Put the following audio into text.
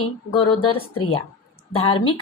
गरोदर स्त्रिया. धार्मिक.